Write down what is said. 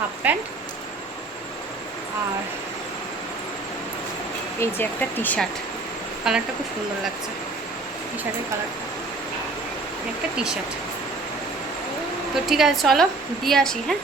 Half pant আর এই যে একটা টি শার্ট, কালারটা খুব সুন্দর লাগছে টি শার্টের কালারটা, একটা টি শার্ট। তো ঠিক আছে চলো দিয়ে আসি। হ্যাঁ।